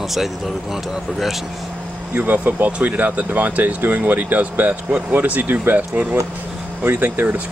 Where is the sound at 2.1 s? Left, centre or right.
Right.